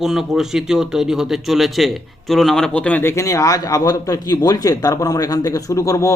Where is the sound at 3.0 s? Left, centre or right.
Left.